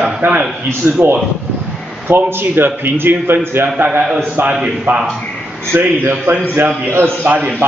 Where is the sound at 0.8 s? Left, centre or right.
Right.